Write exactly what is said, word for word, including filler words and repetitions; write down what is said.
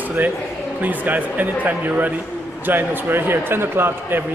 Today. Please, guys, anytime you're ready, join us. We're here ten o'clock every